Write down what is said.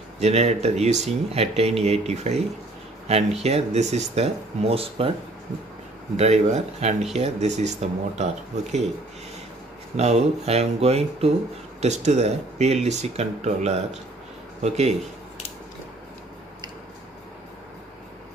Generator using ATtiny85, and here this is the MOSFET driver, and here this is the motor. Okay, now I am going to test the PLC controller. Okay.